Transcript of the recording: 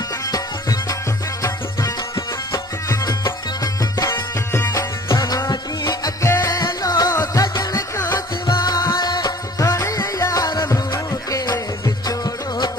رهان ڪيئن اڪيلو سڄڻ کان سواءِ، هاڻي يار مون کي وڇوڙو.